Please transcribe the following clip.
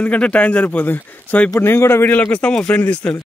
ఎందుకంటే టైం సరిపోదు. సో ఇప్పుడు నేను కూడా వీడియోలోకి వస్తాను, మా ఫ్రెండ్ తీస్తాడు.